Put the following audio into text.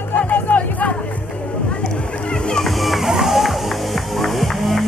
Go, go, go, you got this.